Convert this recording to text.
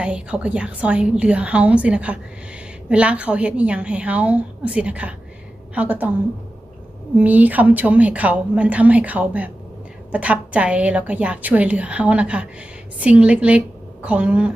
เขาก็อยากซอยเหลือเฮาจั่งซี้นะคะ เวลาเขาเฮ็ดอิหยังให้เฮาจั่งซี้นะคะ เฮาก็ต้องมีคำชมให้เขา มันทำให้เขาแบบประทับใจแล้วก็อยากช่วยเหลือเฮานะคะ สิ่งเล็กๆของ